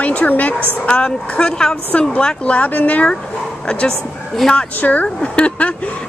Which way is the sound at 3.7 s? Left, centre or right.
Centre.